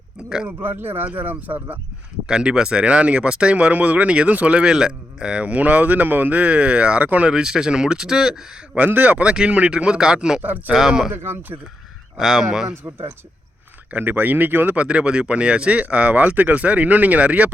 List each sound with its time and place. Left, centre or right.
0.4 s a man's voice: right
2.4 s speech: centre
4.6 s speech: centre
7.3 s speech: centre
8.7 s a man's voice: right
9.3 s speech: right
11.1 s speech: right
12.1 s speech: centre
12.7 s speech: right
13.9 s speech: right
14.8 s speech: right